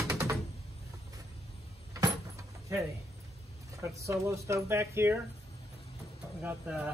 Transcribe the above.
Okay, got the SoloStove back here. We got the